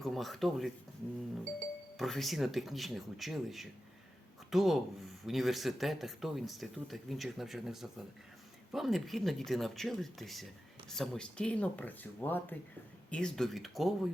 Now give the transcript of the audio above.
Хто в професійно-технічних училищах, хто в університетах, хто в інститутах, в інших навчальних закладах. Вам необхідно, діти, навчитися самостійно працювати із довідковою.